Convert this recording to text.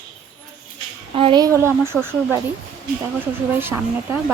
আর এই হলো আমার শ্বশুর বাড়ি। দেখো শ্বশুরবাড়ির সামনেটা।